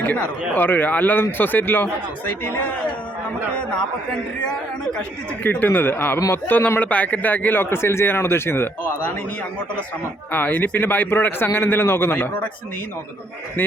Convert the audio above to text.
60 രൂപ. അല്ലാതെ സൊസൈറ്റിയിലോ? സൊസൈറ്റിയിൽ നമുക്ക് 42 രൂപയാണ് കഷ്ടിച്ച്. കിട്ടുന്നത്. അപ്പം മൊത്തം നമ്മൾ പാക്കറ്റാക്കി ലോക്കൽ സെയിൽ ചെയ്യാനാണ് ഉദ്ദേശിക്കുന്നത്. ഓ, അതാണ് ഇനി അങ്ങോട്ടുള്ള ശ്രമം. ഇനി പിന്നെ ബൈ പ്രോഡക്ട്സ് അങ്ങനെ എന്തെങ്കിലും നോക്കുന്നുണ്ടോ? പ്രോഡക്ട്സ് നെയ്യ് നോക്കുന്നുണ്ട്.